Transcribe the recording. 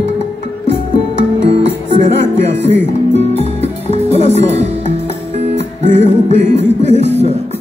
Será que é assim? Olha só. Meu bem, me deixa.